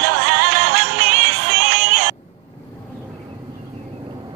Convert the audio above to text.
너 하나만 missing you.